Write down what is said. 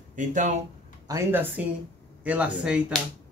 Então, ainda assim, ele aceita.